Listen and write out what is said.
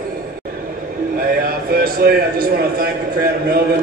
Hey, firstly, I just want to thank the crowd of Melbourne.